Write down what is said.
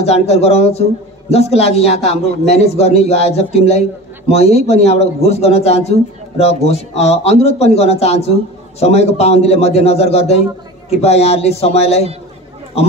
जानकारी गराउँदछु, जसको लागि यहाँका हाम्रो म्यानेज गर्ने यो आयोजक टिमलाई म यहीँ पनि यहाँबाट उद्घोष गर्न चाहन्छु र अनुरोध पनि गर्न चाहन्छु, समयको पाबन्दीले मध्यनजर गर्दै कृपया यहाँहरूले समयलाई।